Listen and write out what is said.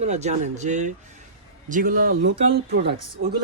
আপনারা জানেন যে যেগুলো লোকাল প্রোডাক্টস ওইগুলো।